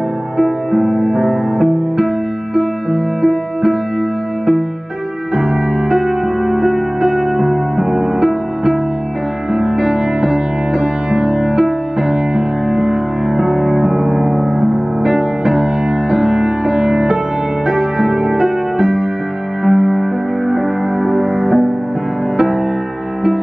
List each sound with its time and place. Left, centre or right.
0.4 s music: centre
5.3 s music: centre
9.5 s music: centre